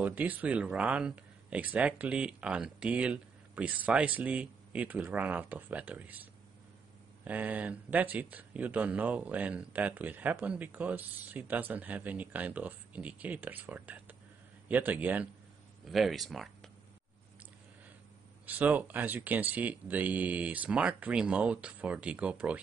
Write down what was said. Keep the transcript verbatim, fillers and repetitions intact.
This will run exactly until precisely it will run out of batteries. And that's it. You don't know when that will happen because it doesn't have any kind of indicators for that. Yet again, very smart. So as you can see, the smart remote for the GoPro.